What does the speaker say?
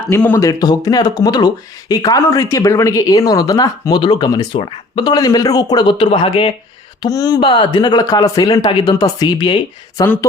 ನಿಮ್ಮ ಮುಂದೆ ಇಟ್ಟು ಹೋಗ್ತೀನಿ. ಅದಕ್ಕೂ ಮೊದಲು ಈ ಕಾನೂನು ರೀತಿಯ ಬೆಳವಣಿಗೆ ಏನು ಅನ್ನೋದನ್ನ ಮೊದಲು ಗಮನಿಸೋಣ. ಬಂಧುಗಳೇ, ನಿಮ್ಮೆಲ್ಲರಿಗೂ ಕೂಡ ಗೊತ್ತಿರುವ ಹಾಗೆ ತುಂಬಾ ದಿನಗಳ ಕಾಲ ಸೈಲೆಂಟ್ ಆಗಿದ್ದಂಥ ಸಿಬಿಐ ಸಂತೋಷ್.